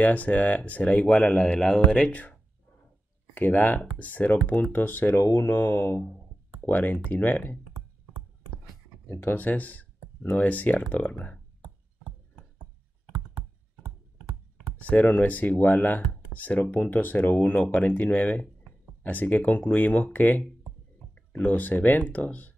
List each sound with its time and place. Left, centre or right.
0.0 s speech: left
3.3 s speech: left
5.2 s speech: left
9.0 s speech: left
13.0 s clicking: right
14.8 s speech: left